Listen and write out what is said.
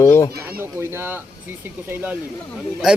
Oo. Ano ko, sisig ko sa ilalim. Ay,